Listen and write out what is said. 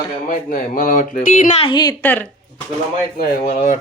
काय माहित नाही मला वाटलं. ती नाही तर. तुला माहित नाही मला.